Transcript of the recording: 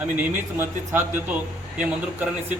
आम्ही नेहमीच मदतीत साथ देतो, हे मंद्रुपकरांनी सिद्ध.